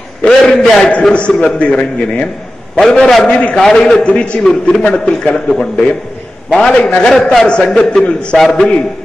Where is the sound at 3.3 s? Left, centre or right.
Left.